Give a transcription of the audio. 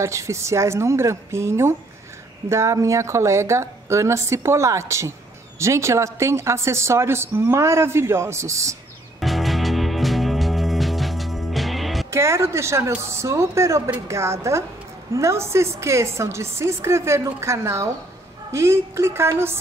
Artificiais num grampinho da minha colega Ana Sipolatti. Gente, ela tem acessórios maravilhosos. Quero deixar meu super obrigada. Não se esqueçam de se inscrever no canal e clicar no